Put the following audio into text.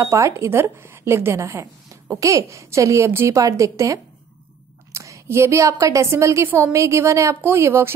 Part इधर लिख देना है। ओके, चलिए अब जी पार्ट देखते हैं। ये भी आपका डेसिमल की फॉर्म में ही गिवन है आपको, ये वर्कशीट।